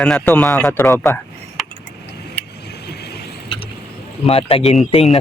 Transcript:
Na to mga katropa. Mataginting na.